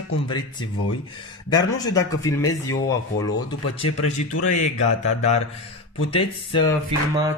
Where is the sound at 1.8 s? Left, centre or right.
Centre.